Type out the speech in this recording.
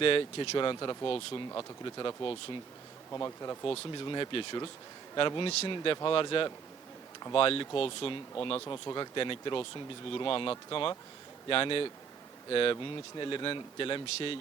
De Keçiören tarafı olsun, Atakule tarafı olsun, Mamak tarafı olsun biz bunu hep yaşıyoruz. Yani bunun için defalarca valilik olsun, ondan sonra sokak dernekleri olsun biz bu durumu anlattık ama yani bunun için ellerinden gelen bir şey.